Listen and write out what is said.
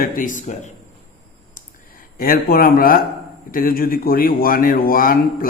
একটা স্কোয়ার। এরপর আমরা এটাকে যদি করি ওয়ানের ওয়ান।